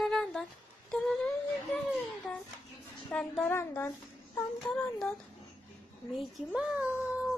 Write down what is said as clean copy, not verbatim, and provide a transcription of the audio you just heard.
Dun dun dun dun dun dun dun dun dun. Mickey Mouse.